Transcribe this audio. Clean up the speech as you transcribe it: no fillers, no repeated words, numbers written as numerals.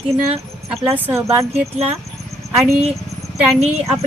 तिनं आपला सहभाग घेतला आणि त्यांनी आपल्या.